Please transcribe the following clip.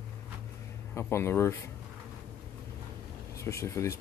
Up on the roof, especially for this